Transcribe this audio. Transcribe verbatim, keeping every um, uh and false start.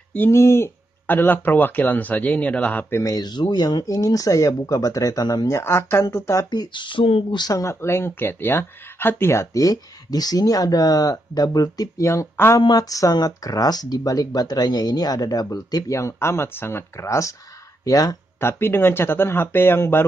Ini adalah perwakilan saja, ini adalah H P Meizu yang ingin saya buka baterai tanamnya, akan tetapi sungguh sangat lengket ya. Hati-hati, di sini ada double tip yang amat sangat keras, di balik baterainya ini ada double tip yang amat sangat keras ya. Tapi dengan catatan H P yang baru.